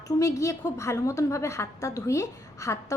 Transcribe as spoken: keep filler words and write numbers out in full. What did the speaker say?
বাথরুমে গিয়ে খুব ভালো মতনভাবে হাতটা ধুয়ে হাতটা।